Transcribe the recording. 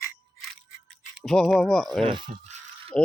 พ่อ พ่อ พ่อ เออ